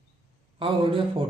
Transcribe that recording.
அவங்களுடைய ஃபோட்டோ.